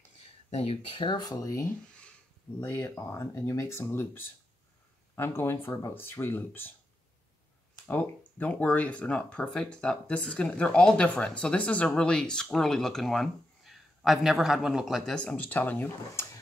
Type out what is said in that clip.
Then you carefully lay it on and you make some loops. I'm going for about 3 loops. Oh, don't worry if they're not perfect. They're all different. So this is a really squirrely looking one. I've never had one look like this. I'm just telling you.